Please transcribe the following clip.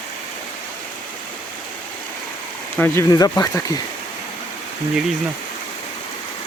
Ma dziwny zapach taki. Mielizna.